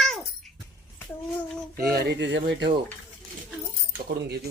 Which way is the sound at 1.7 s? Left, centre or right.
Right.